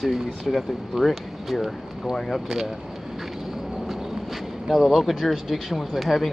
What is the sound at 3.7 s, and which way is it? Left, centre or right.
Speech, centre.